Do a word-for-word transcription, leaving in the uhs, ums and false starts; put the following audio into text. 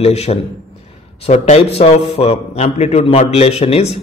So types of uh, amplitude modulation is